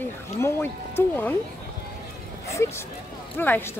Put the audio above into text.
Mooi toren. Fietspleister.